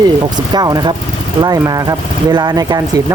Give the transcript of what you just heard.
69 นะครับ ไล่มาครับ เวลาในการฉีดน้ำ